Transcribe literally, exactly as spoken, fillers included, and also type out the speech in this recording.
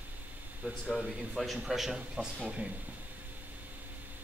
Let's go to the inflation pressure plus fourteen.